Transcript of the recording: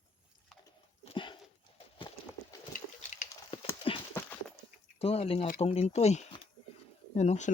Ito, alingatong din to eh. Yan oh, sa